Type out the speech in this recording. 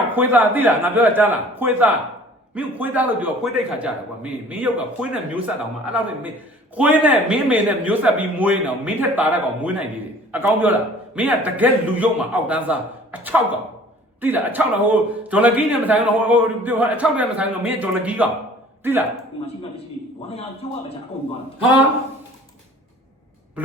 ခွေးသားသိလားငါပြောတာကြားလားခွေးသားမင်းခွေးသားလို့ပြောခွေးတိတ်ခါကြတာကွာမင်းရုပ်ကခွေးနဲ့မျိုးဆက်တောင်မှအဲ့လောက်နဲ့မင်းခွေးနဲ့မင်းအမေနဲ့မျိုးဆက်ပြီးမွေးနေတော့မင်းထက်တာတဲ့ကောင်မွေးနိုင်သေးတယ်အကောင်းပြောတာမင်းကတကယ်လူရုပ်မှာအောက်တန်းစားအချောက်ကောင်သိလားအချောက်တော့ဟိုဒေါ်လာကီးနဲ့မဆိုင်တော့ဟိုအချောက်နဲ့မဆိုင်တော့မင်းဒေါ်လာကီးကောင်သိလား ဒီမှာရှိမှပစ္စည်းတွေဝါယာကျိုးကမချအကုန်သွားတာ ဟာ။